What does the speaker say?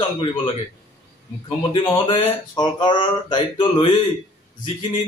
কৰিব লাগে। মুখ্যমন্ত্ৰী মহোদয়ে চৰকাৰৰ দায়িত্ব লৈয়েই যিখিনি।